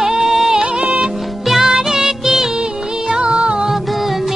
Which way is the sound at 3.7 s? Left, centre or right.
Centre.